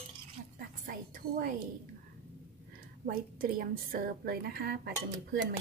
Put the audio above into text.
ตักใส่ถ้วย ไว้เตรียมเสิร์ฟเลยนะคะ ป่าจะมีเพื่อนมา